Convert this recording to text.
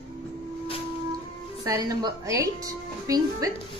Saree number 8, pink with